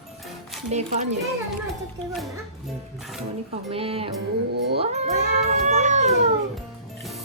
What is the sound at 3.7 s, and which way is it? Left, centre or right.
Cat, right.